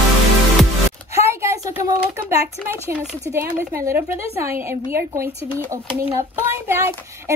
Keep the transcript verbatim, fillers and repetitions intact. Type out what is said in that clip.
Hi guys, welcome or welcome back to my channel. So today I'm with my little brother Zion and we are going to be opening up blind bags. And